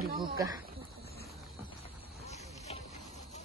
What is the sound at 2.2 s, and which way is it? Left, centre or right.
Vehicle, centre.